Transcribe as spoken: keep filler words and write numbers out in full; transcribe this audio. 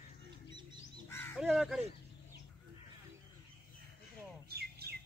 खड़ी खड़ी।